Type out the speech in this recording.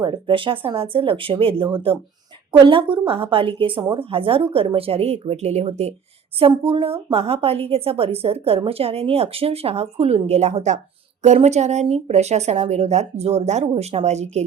प्रशासनाचं लक्ष वेधलं होतं. कोल्हापूर महापालिकेसमोर हजारो कर्मचारी एकवटलेले होते. संपूर्ण महापालिकेचा परिसर कर्मचाऱ्यांनी अक्षरशः फुलून गेला होता. कर्मचाऱ्यांनी प्रशासनाविरोधात जोरदार घोषणाबाजी केली.